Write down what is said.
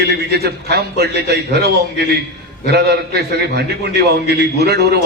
गेली, विजेचे खांब पडले, काही घरं वाहून गेली, घरादारातले सगळी भांडीकुंडी वाहून गेली, गुरंढोरं.